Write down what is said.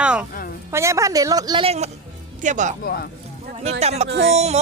อ้าวพ่อใหญ่บ้านเด็ดละเล่งเทียบบ่ มีตำบักฮุงหม